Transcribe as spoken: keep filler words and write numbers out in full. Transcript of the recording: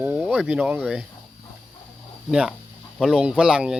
พี่น้องเอ๋ย เนี่ยฝรั่งฝรั่งอย่าง